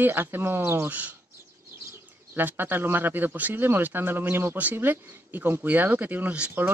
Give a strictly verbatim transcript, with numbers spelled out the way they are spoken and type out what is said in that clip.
Hacemos las patas lo más rápido posible, molestando lo mínimo posible y con cuidado, que tiene unos espolones.